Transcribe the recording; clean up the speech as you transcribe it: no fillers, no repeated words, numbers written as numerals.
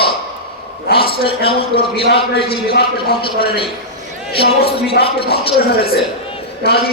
রাষ্ট্রের এমন কোন বিভাগ নেই যে বিভাগকে ধ্বংস করেনি, সমস্ত বিভাগকে ধ্বংস করে ফেলেছে। কাজী।